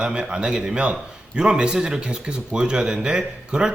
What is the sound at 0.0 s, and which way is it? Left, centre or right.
A woman's voice, centre.